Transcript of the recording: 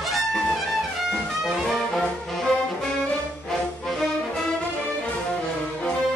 (no speech)